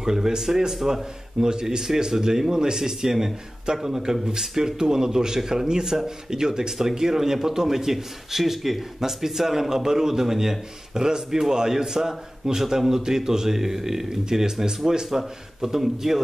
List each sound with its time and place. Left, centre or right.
0.0 s a man's voice: centre
11.0 s a man's voice: right